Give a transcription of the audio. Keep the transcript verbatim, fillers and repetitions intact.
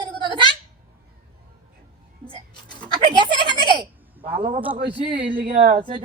কোথাও যান। আপনি গেছেন এখান থেকে? ভালো কথা কইছি, লিগা।